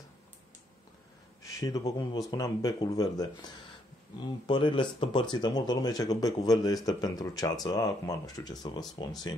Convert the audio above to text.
Și, după cum vă spuneam, becul verde. Părerile sunt împărțite. Multă lume zice că becul verde este pentru ceață. Acum nu știu ce să vă spun, sincer.